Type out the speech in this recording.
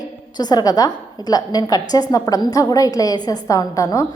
చూసారు కదా, ఇట్లా నేను కట్ చేసినప్పుడు అంతా కూడా ఇట్లా వేసేస్తూ ఉంటాను.